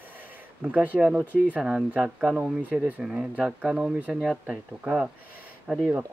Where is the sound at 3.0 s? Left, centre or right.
Centre.